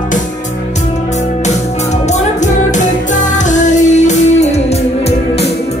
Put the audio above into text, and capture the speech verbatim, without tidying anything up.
I want a perfect body.